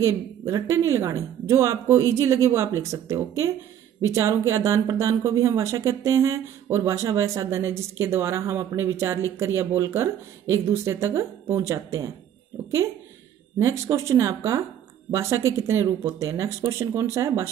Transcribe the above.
रट्टे नहीं लगाने, जो आपको इजी लगे वो आप लिख सकते हो। ओके, विचारों के आदान प्रदान को भी हम भाषा कहते हैं। और भाषा वह साधन है जिसके द्वारा हम अपने विचार लिखकर या बोलकर एक दूसरे तक पहुंचाते हैं। Okay, next question है आपका, भाषा के कितने रूप होते हैं। नेक्स्ट क्वेश्चन कौन सा है? भाषा।